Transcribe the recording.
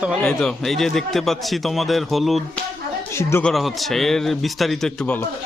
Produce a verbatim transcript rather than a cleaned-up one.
এই তো, এই যে দেখতে পাচ্ছি তোমাদের হলুদ সিদ্ধ করা হচ্ছে, এর বিস্তারিত একটু বলো।